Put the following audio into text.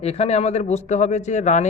এখানে আমাদের বুঝতে হবে যে রানের।